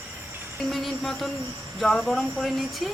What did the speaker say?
3 minute মতন জল গরম করে নিয়েছি।